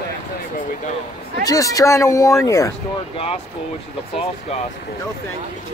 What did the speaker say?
But we don't. Just trying to warn you. Restored gospel, which is a false gospel. No, thank you.